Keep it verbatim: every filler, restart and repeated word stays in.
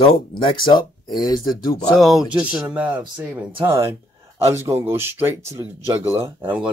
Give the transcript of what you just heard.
So next up is the Dobot. So just in a matter of saving time, I'm just gonna go straight to the jugular, and I'm gonna